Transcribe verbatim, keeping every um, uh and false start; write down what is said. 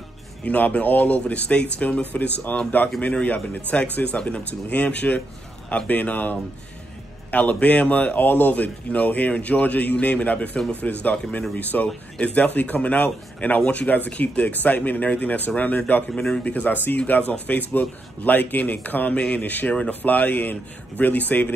You know, I've been all over the states filming for this um, documentary. I've been to Texas. I've been up to New Hampshire. I've been um, Alabama, all over, you know, here in Georgia, you name it. I've been filming for this documentary. So it's definitely coming out, and I want you guys to keep the excitement and everything that's surrounding the documentary, because I see you guys on Facebook liking and commenting and sharing the flyer and really saving